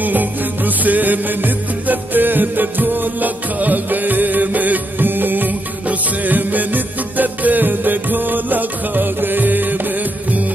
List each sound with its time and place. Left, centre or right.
0.0 s music: right